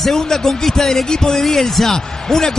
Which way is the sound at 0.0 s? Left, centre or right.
Centre.